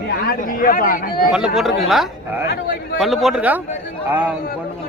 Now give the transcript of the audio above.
பல்லு போட்டிருக்குங்களா? பல்லு போட்டிருக்கா?